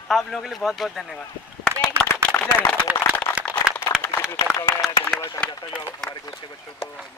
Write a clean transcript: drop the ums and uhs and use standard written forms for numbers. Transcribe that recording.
आप लोगों के लिए बहुत बहुत धन्यवाद। जय हिंद। जय हिंद। सर का मैं धन्यवाद करना चाहता हूँ जो हमारे ग्रुप के बच्चों को।